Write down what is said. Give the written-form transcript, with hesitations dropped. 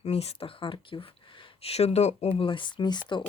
Міста Харків. Щодо область, місто.